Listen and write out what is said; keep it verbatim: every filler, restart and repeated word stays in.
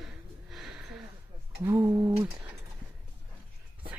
Вот.